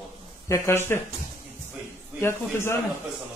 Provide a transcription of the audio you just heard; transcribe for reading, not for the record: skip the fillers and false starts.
Як кажете? Як ви казали?